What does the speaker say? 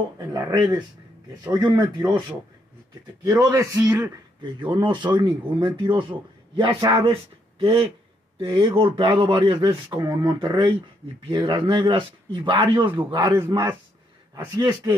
En las redes que soy un mentiroso y que te quiero decir que yo no soy ningún mentiroso. Ya sabes que te he golpeado varias veces como en Monterrey y Piedras Negras y varios lugares más. Así es que